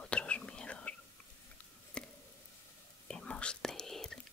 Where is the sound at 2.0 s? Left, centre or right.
Centre.